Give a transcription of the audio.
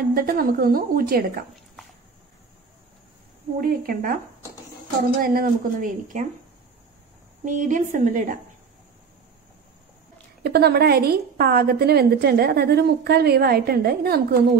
എന്നിട്ട് നമുക്കൊന്ന് ഊറ്റിയെടുക്കാം. മൂടി വെക്കണ്ട, തുറന്ന് തന്നെ നമുക്കൊന്ന് വേവിക്കാം. മീഡിയം സിമ്മിലിടാം. ഇപ്പം നമ്മുടെ അരി പാകത്തിന് വെന്തിട്ടുണ്ട്, അതായത് ഒരു മുക്കാൽ വേവായിട്ടുണ്ട്. ഇനി നമുക്കൊന്ന്